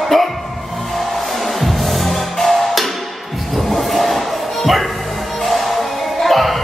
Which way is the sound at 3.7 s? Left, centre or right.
Centre.